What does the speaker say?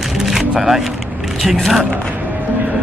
再来，青色。